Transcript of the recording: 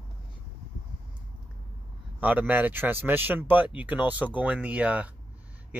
Automatic transmission, but you can also go in the